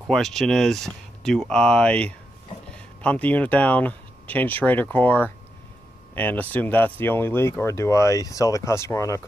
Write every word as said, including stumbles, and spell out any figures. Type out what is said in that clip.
Question is, do I pump the unit down, change the radiator core, and assume that's the only leak, or do I sell the customer on a